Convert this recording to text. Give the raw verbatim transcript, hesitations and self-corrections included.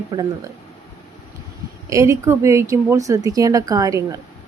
പ്പെടുന്നത്. എരിക്ക് ഉപയോഗിക്കുമ്പോൾ ശ്രദ്ധിക്കേണ്ട കാര്യങ്ങൾ.